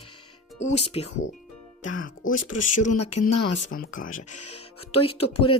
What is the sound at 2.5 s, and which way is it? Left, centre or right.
Speech, left.